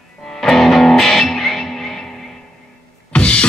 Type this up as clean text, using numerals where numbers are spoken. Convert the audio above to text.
(no speech)